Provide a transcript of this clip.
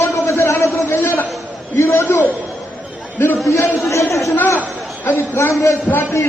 ఒకసారి ఆలోచన చేయాలి. ఈ రోజు మీరు టీఆర్ఎస్ గెలిపించినా అది కాంగ్రెస్ పార్టీ.